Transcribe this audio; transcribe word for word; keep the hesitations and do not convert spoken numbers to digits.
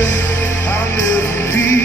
I'll never be.